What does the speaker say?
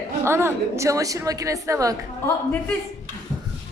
Ana çamaşır makinesine bak. Aa, nefes.